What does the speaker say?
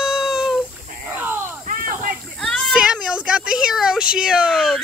Samuel's got the hero shield.